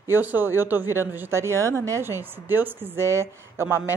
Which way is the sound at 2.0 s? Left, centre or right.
Right.